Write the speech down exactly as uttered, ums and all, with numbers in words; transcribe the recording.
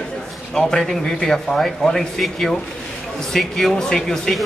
Operating V two F I, calling C Q, C Q, C Q, C Q.